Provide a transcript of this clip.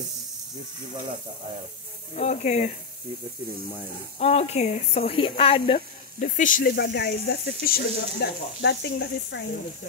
This give a lot of oil. Okay. Keep the thing in mind. Okay, so he add the fish liver, guys. That's the fish liver. That thing that is frying.